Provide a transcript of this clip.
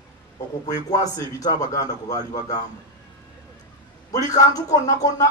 Okwo kwe kwasa ebita Abaganda kwe baali bagamba. Buli kantu konna konna.